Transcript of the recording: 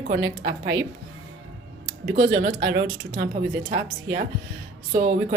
Connect a pipe because you're not allowed to tamper with the taps here. So we